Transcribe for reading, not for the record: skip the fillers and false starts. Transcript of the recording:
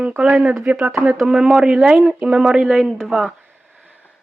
Kolejne dwie platyny to Memory Lane i Memory Lane 2.